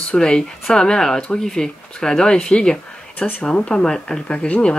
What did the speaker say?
Soleil. Ça, ma mère, elle aurait trop kiffé parce qu'elle adore les figues. Ça, c'est vraiment pas mal. Le packaging est